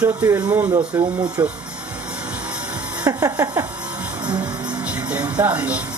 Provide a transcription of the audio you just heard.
Joystick del mundo, según muchos. Intentando.